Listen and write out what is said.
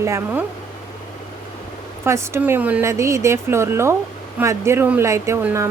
వెళ్ళాము. ఫస్ట్ మేము ఉన్నది ఇదే ఫ్లోర్లో మధ్య రూమ్లో అయితే ఉన్నాము.